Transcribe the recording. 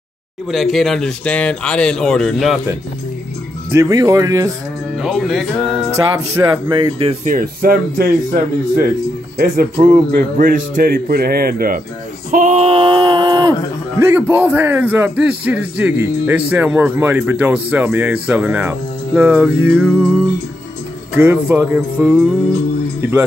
People that can't understand, I didn't order nothing. Did we order this? No, nigga. Top Chef made this here, 1776. It's approved if British Teddy put a hand up. Oh, nigga, both hands up. This shit is jiggy. They say I'm worth money, but don't sell me. I ain't selling out. Love you. Good fucking food. He blessed.